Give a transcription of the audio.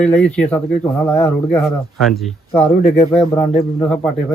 لئی 6-7 کلے جھونا لایا، رڑھ گیا سارا۔ ہاں جی۔ گھر وی ڈگے پئے، برانڈے برونڈے سب پاٹے پئے۔